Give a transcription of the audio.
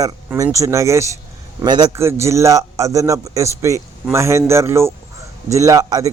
మెంచు నగేష్, మెదక్ జిల్లా అదనపు ఎస్పీ మహేందర్లు జిల్లా.